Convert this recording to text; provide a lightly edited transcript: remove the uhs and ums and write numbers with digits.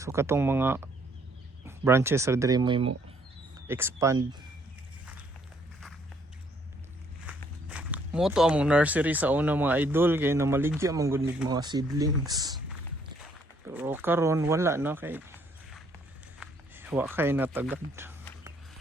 So katong mga branches ra diri mo expand. Mo to among nursery sa una, mga idol, kay namaligya man gud mig mga seedlings. Pero karon wala na kay wa kay natagad.